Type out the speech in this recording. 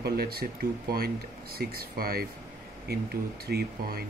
Let's say 2.65 into 3.